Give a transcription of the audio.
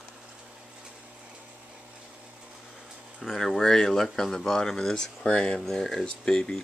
No matter where you look on the bottom of this aquarium, there is baby